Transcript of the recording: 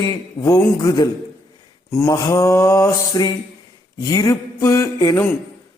ஓங்குதல். மகாஸ்ரீ இருப்பு எனும்.